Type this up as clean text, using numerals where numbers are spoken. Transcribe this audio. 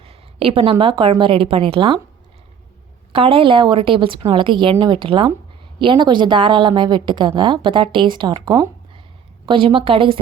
இப்போ நம்ம குழம்பு ரெடி பண்ணிடலாம். கடையில் 1 டேபிள் ஸ்பூன் அளவுக்கு எண்ணெய் விட்டுடலாம். எண்ணெய் கொஞ்சம் தாராளமாக விட்டுக்கோங்க, அப்போ தான் டேஸ்ட்டாக இருக்கும். கொஞ்சமாக கடுகு.